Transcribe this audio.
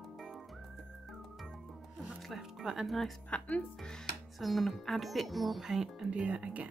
That's left quite a nice pattern. So I'm going to add a bit more paint and do that again.